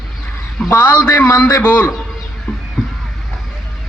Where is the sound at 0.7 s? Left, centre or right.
Left.